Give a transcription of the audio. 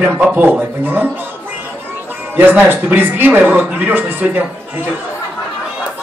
Прям по полной, поняла? Я знаю, что ты брезгливая, в рот не берешь, но сегодня.